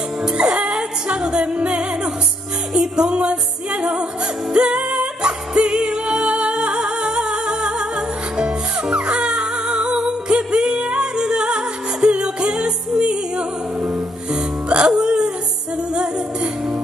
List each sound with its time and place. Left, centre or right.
0.3 s music: right
15.0 s a sound: right
15.9 s music: centre